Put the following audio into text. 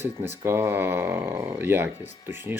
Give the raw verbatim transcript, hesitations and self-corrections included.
низька якість, точніше.